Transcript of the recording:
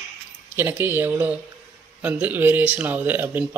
எனக்கு எவ்வளோ வந்து வேரியேஷன் ஆகுது அப்படின்னு.